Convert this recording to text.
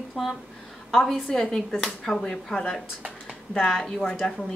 Plump. Obviously, I think this is probably a product that you are definitely